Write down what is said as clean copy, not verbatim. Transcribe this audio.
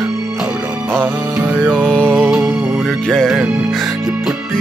Out on my own again. You put me.